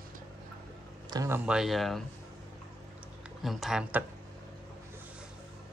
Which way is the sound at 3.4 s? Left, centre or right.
Centre.